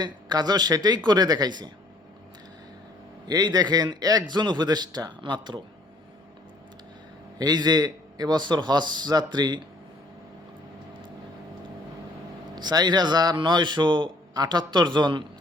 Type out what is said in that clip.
কাজও সেটাই করে দেখাইছে। এই দেখেন একজন উপদেষ্টা মাত্র। এই যে এবছর হজ যাত্রী ৪,৯৭৮ জন।